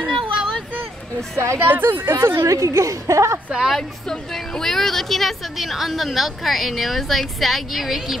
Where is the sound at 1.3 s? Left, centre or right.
Right.